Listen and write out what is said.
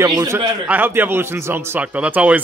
The evolution. I hope the evolutions don't suck though. That's always.